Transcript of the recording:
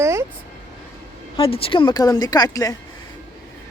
Evet. Hadi çıkın bakalım dikkatli.